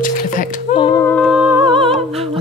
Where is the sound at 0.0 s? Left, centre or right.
Left.